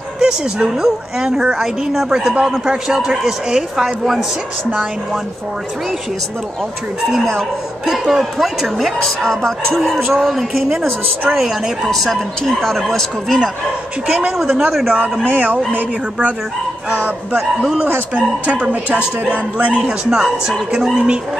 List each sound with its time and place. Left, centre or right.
0.2 s a woman's voice: centre
8.1 s a woman's voice: centre
14.3 s a woman's voice: centre
15.2 s speech: right
17.4 s a woman's voice: centre
18.1 s speech: right
20.1 s a woman's voice: centre